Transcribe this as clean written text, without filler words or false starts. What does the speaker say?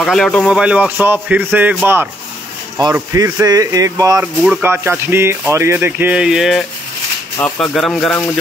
काली automobile workshop फिर से एक बार और फिर से एक बार गुड़ का चाशनी। और ये देखिए, ये आपका गरम गरम।